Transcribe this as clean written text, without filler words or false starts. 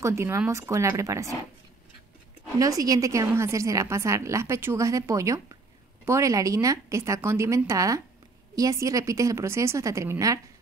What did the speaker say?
Continuamos con la preparación. Lo siguiente que vamos a hacer será pasar las pechugas de pollo por la harina que está condimentada y así repites el proceso hasta terminar.